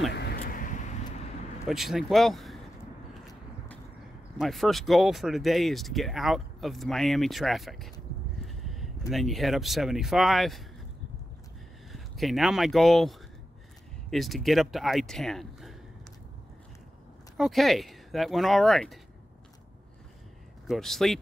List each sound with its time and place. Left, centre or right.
0.1 s vehicle: left
1.7 s speech: centre
4.4 s speech: centre
8.5 s a sound: centre
9.1 s speech: centre
11.9 s speech: centre
14.1 s speech: centre
17.4 s speech: centre
20.6 s speech: centre